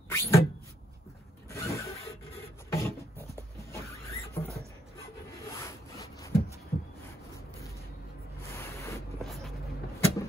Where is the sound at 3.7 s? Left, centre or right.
Centre.